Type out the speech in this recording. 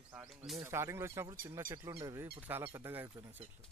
మేము స్టార్టింగ్లో వచ్చినప్పుడు చిన్న చెట్లు ఉండేవి, ఇప్పుడు చాలా పెద్దగా అయిపోయినాయి చెట్లు.